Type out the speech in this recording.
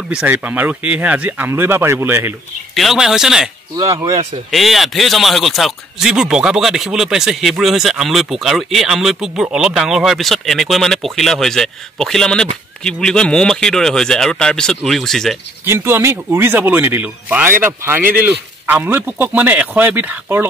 বিচাৰি পাম আৰু সেয়েহে আজি আমলৈ বা পাৰিবলৈ আহিলো। তিলক ভাই, হৈছে নাই? পুৰা হৈ আছে। এইয়া ঢেৰ জমা হৈ গ'ল, চাওক। যিবোৰ বগা বগা দেখিবলৈ পাইছে সেইবোৰে হৈছে আমলৈ পোক। আৰু এই আমলৈ পোকবোৰ অলপ ডাঙৰ হোৱাৰ পিছত এনেকৈ মানে পখিলা হৈ যায়। পখিলা মানে কি বুলি কয়, মৌ মাখিৰ দৰে হৈ যায় আৰু তাৰপিছত উৰি গুচি যায়। কিন্তু আমি উৰি যাবলৈ নিদিলো, বাঁহ এটা ভাঙি দিলো। আমলৈ পোকক মানে 101 বিধ শাকৰ।